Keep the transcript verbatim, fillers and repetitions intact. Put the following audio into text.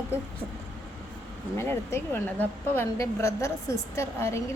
അമ്മേന്റെ അടുത്തേക്ക് വേണ്ട. അതപ്പം എന്റെ ബ്രദർ, സിസ്റ്റർ ആരെങ്കിലും.